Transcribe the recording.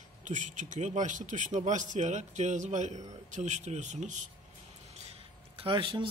Tuşu çıkıyor. Başla tuşuna bastırarak cihazı çalıştırıyorsunuz. Karşınıza